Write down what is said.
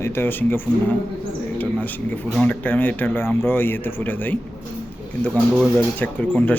এটাও সিঙ্গাপুর না, এটা না সিঙ্গাপুর। অনেক টাইমে এটা হলো আমরাও ইয়েতে পড়ে যাই, কিন্তু আমরা ওইভাবে চেক করি কোনটা।